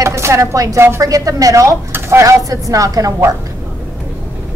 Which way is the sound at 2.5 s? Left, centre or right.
Right.